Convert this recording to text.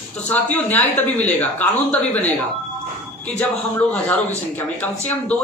तो साथियों, न्याय तभी मिलेगा, कानून तभी बनेगा कि जब हम लोग हजारों की संख्या में, कम से कम 2